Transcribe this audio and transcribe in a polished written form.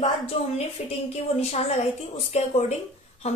बाद जो हमने फिटिंग की वो निशान लगाई थी उसके अकॉर्डिंग हम।